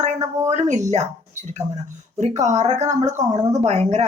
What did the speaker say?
പറയുന്ന പോലും ഇല്ല. ചുരുക്കം പറഞ്ഞാൽ ഒരു കാറൊക്കെ നമ്മൾ കാണുന്നത് ഭയങ്കര.